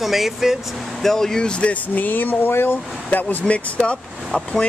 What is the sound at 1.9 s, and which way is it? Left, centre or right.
Speech, left.